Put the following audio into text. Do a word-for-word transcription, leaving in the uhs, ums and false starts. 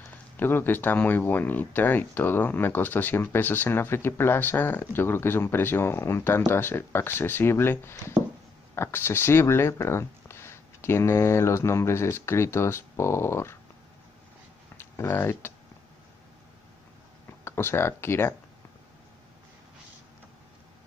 Yo creo que está muy bonita y todo. Me costó cien pesos en la Friki Plaza. Yo creo que es un precio un tanto accesible. Accesible, perdón. Tiene los nombres escritos por Light, o sea, Akira.